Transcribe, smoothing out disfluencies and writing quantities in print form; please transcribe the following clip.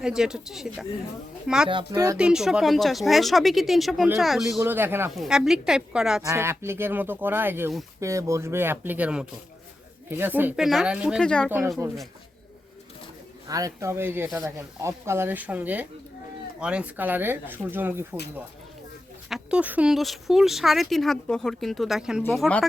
এই যে এটা হচ্ছে সীতা, মাত্র 350। ভাই, সবই কি 350? ফুলিগুলো দেখেন আপু, অ্যাপ্লিক টাইপ করা আছে। হ্যাঁ, অ্যাপ্লিকের মতো করা, এই যে উঠবে বসবে অ্যাপ্লিকের মতো, ঠিক আছে? উঠবে না, উঠে যাওয়ার কোনো সমস্যা। আর একটা হবে এই যে এটা দেখেন, অফ কালারের সঙ্গে অরেঞ্জ কালারের সূর্যমুখী ফুল দেওয়া। এত সুন্দর ফুল, 3.5 হাত বহর কিন্তু দেখেন বহরটা।